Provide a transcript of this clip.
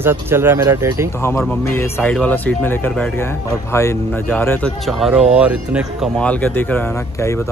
साथ चल रहा है मेरा डेटिंग, तो हम और मम्मी ये साइड वाला सीट में लेकर बैठ गए हैं। और भाई नज़ारे तो चारों ओर इतने कमाल के दिख रहे हैं ना, क्या ही बताऊं।